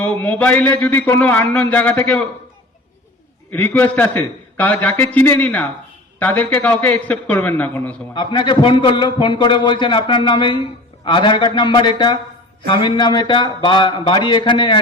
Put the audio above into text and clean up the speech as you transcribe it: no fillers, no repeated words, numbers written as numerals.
তো মোবাইলে যদি কোনো আননোন জায়গা থেকে রিকোয়েস্ট আসে, যাকে চিনেনি না, তাদেরকে কাউকে একসেপ্ট করবেন না কোনো সময়। আপনাকে ফোন করলো, ফোন করে বলছেন আপনার নামেই আধার কার্ড নাম্বার এটা, স্বামীর নাম এটা, বা বাড়ি এখানে।